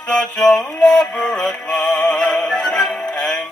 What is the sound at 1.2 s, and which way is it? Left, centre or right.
Synthetic singing, centre.